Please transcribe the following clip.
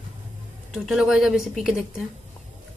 तो चलो गाइस अब इसे पी के देखते हैं।